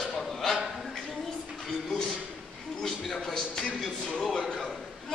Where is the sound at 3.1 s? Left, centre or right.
Centre.